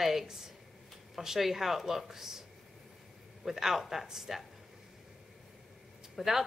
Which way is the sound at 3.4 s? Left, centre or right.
Centre.